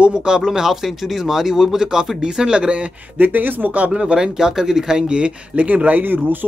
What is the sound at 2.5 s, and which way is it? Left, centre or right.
Speech, right.